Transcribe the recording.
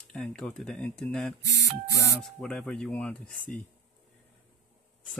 and go to the internet and browse whatever you want to see.